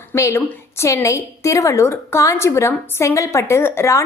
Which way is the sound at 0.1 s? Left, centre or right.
Left.